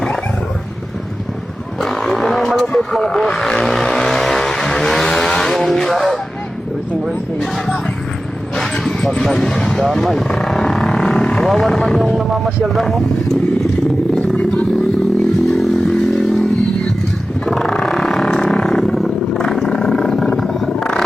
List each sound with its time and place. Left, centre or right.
1.8 s vehicle: centre
8.5 s vehicle: centre
11.4 s speech: centre
14.2 s a sound: left
15.4 s motorcycle: centre
17.4 s roaring cats: centre